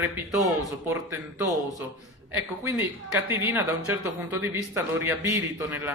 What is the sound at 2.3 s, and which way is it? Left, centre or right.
Speech, centre.